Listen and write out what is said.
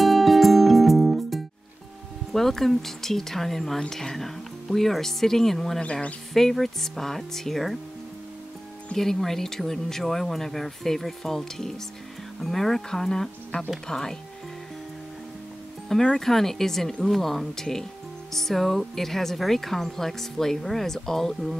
Welcome to Tea Time in Montana. We are sitting in one of our favorite spots here, getting ready to enjoy one of our favorite fall teas, Americana Apple Pie. Americana is an oolong tea, so it has a very complex flavor, as all oolong.